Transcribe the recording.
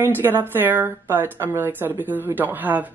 To get up there, but I'm really excited because we don't have